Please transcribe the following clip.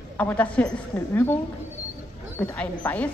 Aber das hier ist eine Übung mit einem Beiß.